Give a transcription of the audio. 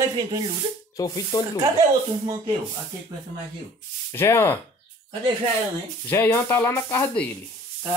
É filho de Antônio Luda? Sou filho de Antônio Luda. Cadê outro irmão teu? Aquele que conhece mais eu. Jean. Cadê Jean, hein? Jean tá lá na casa dele.